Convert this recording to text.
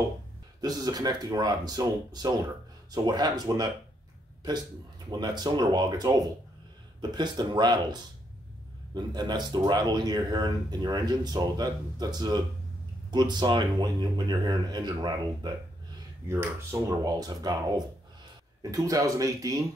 This is a connecting rod and cylinder. So what happens when that piston, when that cylinder wall gets oval, the piston rattles, and that's the rattling you're hearing in your engine. So that's a good sign when you're hearing an engine rattle that your cylinder walls have gone oval. In 2018,